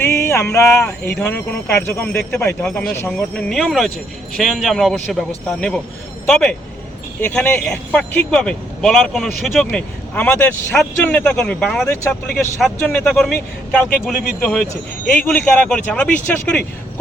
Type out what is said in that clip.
আমরা এই ধরনের কোনো কার্যক্রম দেখতে পাই তাহলে তো আমাদের সংগঠনের নিয়ম রয়েছে, সেই অনুযায়ী আমরা অবশ্যই ব্যবস্থা নেব। তবে এখানে একপাক্ষিকভাবে বলার কোনো সুযোগ নেই। আমাদের 7 জন নেতাকর্মী, বাংলাদেশ ছাত্রলীগের 7 জন নেতাকর্মী কালকে গুলিবিদ্ধ হয়েছে। এইগুলি কারা করেছে? আমরা বিশ্বাস করি।